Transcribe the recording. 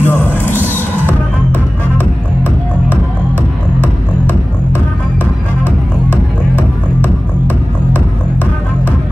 Nice.